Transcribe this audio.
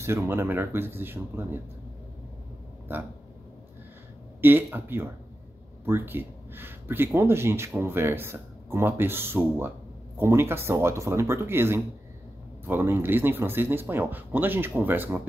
Ser humano é a melhor coisa que existe no planeta, tá? E a pior. Por quê? Porque quando a gente conversa com uma pessoa, comunicação, ó, eu tô falando em português, hein? Tô falando em inglês, nem francês, nem espanhol. Quando a gente conversa com uma